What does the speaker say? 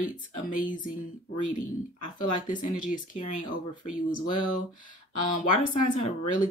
Amazing reading. I feel like this energy is carrying over for you as well. Water signs had a really